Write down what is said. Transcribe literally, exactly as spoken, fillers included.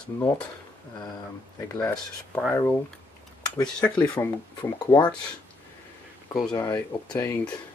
Knot, um, a glass spiral, which is actually from, from quartz, because I obtained.